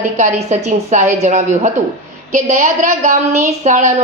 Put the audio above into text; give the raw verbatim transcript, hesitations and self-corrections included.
અધિકારી સચિન શાહે જણાવ્યું હતું કે દયાદરા ગામની શાળાનો.